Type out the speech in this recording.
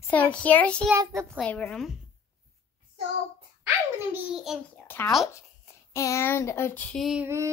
So here she has the playroom. So I'm going to be in here. Couch and a TV.